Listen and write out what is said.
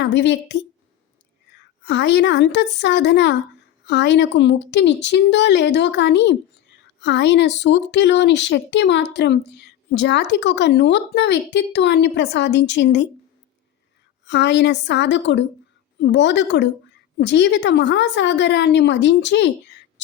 అభివ్యక్తి. ఆయన అంతఃసాధన ఆయనకు ముక్తినిచ్చిందో లేదో కానీ ఆయన సూక్తిలోని శక్తి మాత్రం జాతికొక నూతన వ్యక్తిత్వాన్ని ప్రసాదించింది. ఆయన సాధకుడు, బోధకుడు, జీవిత మహాసాగరాన్ని మదించి.